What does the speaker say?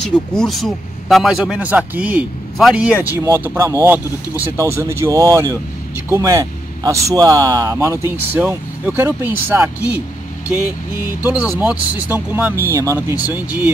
Do curso tá mais ou menos aqui, varia de moto para moto, do que você está usando de óleo, de como é a sua manutenção. Eu quero pensar aqui que todas as motos estão como a minha, manutenção em dia.